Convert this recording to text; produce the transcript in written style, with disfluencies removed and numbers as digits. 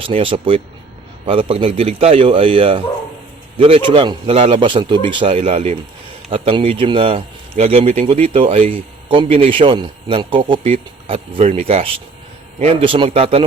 Na yan sa puwit. Para pag nagdilig tayo ay diretso lang nalalabas ang tubig sa ilalim. At ang medium na gagamitin ko dito ay combination ng coco peat at vermicast. Ngayon, doon sa magtatanong,